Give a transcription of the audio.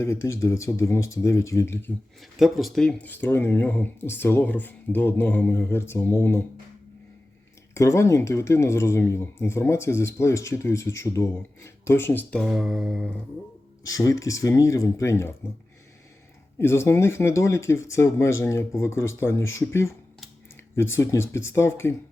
9999 відліків та простий встроєний в нього осцилограф до 1 МГц умовно. Керування інтуїтивно зрозуміло. Інформація з дисплею зчитується чудово. Точність та швидкість вимірювань прийнятна. Із основних недоліків це обмеження по використанню щупів, відсутність підставки.